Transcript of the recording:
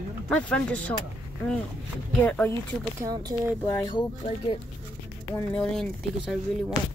My friend just helped me get a YouTube account today, but I hope I get 1 million because I really want.